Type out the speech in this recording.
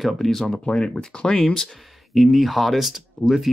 Companies on the planet with claims in the hottest lithium.